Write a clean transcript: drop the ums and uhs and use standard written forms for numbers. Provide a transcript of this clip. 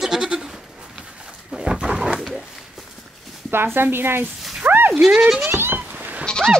Lay off a little bit. Blossom, be nice. Hi, Goody. Hi,